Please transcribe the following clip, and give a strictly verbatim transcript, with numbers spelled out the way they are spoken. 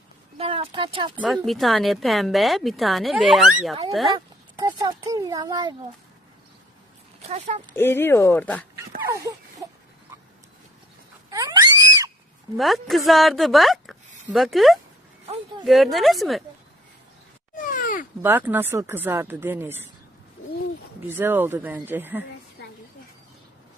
Ben patlatayım. Bak bir tane pembe, bir tane beyaz yaptı. Patlatayım yanar bu. Patlat. Eriyor orada. Bak kızardı bak. Bakın. Gördünüz mü? Bak nasıl kızardı Deniz. Güzel oldu bence.